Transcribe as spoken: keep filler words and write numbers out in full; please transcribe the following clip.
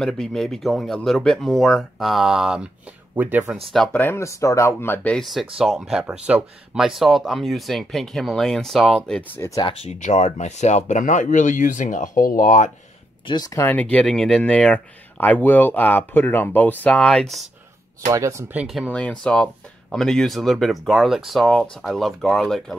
Gonna be maybe going a little bit more um, with different stuff, but I'm gonna start out with my basic salt and pepper. So my salt, I'm using pink Himalayan salt. It's, it's actually jarred myself, but I'm not really using a whole lot, just kinda getting it in there. I will uh, put it on both sides. So I got some pink Himalayan salt. I'm gonna use a little bit of garlic salt. I love garlic. I